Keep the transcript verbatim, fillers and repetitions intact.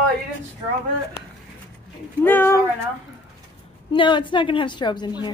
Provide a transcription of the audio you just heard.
Oh, you didn't strobe it? No. Right now? No, it's not gonna have strobes in here.